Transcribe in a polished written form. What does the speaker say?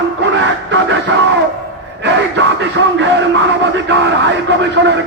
কোন একটা দেশেও এই জাতিসংঘের মানবাধিকার হাই কমিশনের।